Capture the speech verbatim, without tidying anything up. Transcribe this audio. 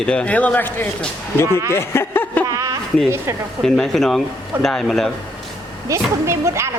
เด้อ De hele nacht eten. ยกให้แก นี่เห็นไหมพี่น้องได้มาแล้ว Ditคุณมีมุดอะไร.